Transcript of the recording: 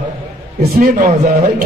इसलिए नवाजा है।